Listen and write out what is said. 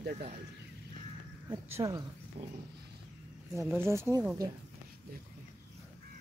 इधर डाल। अच्छा, ज़बरदस्त नहीं हो गया? देखो।